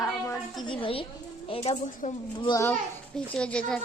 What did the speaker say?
আমার দিদি বাড়ি। এটা প্রথম ব্লগ ভিডিও যেটা।